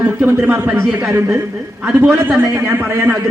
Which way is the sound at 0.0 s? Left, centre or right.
Right.